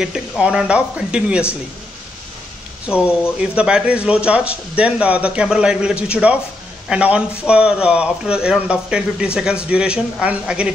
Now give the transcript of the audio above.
Getting on and off continuously. So if the battery is low charge, then the camera light will get switched off and on for after around of 10-15 seconds duration, and again it